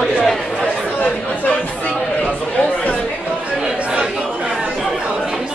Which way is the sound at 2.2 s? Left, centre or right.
Left.